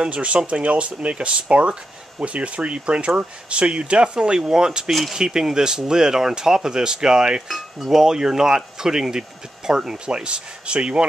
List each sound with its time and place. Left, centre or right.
0.0 s speech: right
7.4 s speech: centre; by 11.1 s right